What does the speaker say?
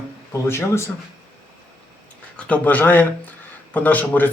Получилося. Хто бажає по нашому рецепту.